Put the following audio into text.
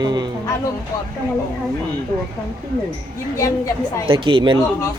อารมณ์ก่อน รางวัลเลขท้ายสามตัวครั้งที่หนึ่ง ยิ้มแย้มแจ่มใส ແຕ່ກີ້ແມ່ນ